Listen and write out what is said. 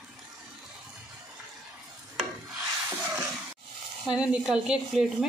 मैंने निकाल के एक प्लेट में।